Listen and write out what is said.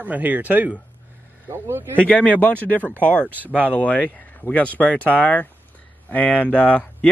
Here too. Don't look. He gave me a bunch of different parts, by the way. We got a spare tire, and yeah.